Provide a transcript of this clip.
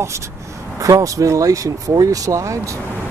Cross ventilation for your slides.